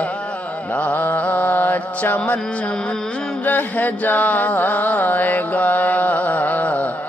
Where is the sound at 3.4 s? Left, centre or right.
Left.